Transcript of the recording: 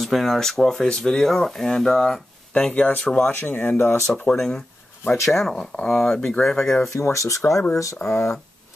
Has been our Squirrelface video, and thank you guys for watching and supporting my channel. It'd be great if I could have a few more subscribers.